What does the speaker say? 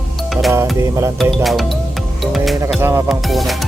Para hindi malanta yung dahon. So may nakasama pang puno.